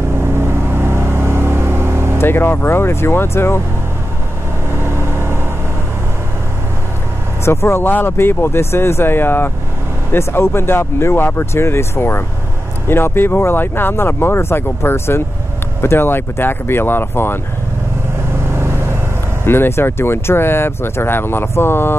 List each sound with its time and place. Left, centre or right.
0.2 s vehicle: right
2.1 s speech: left
4.8 s vehicle: right
7.4 s speech: left
19.4 s speech: left